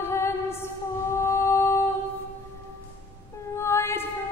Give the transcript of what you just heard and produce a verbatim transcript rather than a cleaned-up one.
Henceforth, bright.